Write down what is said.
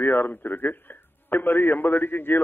ஆரம்பிச்சிருக்கு. அதே மாதிரி 80 அடிக்கு கீழே.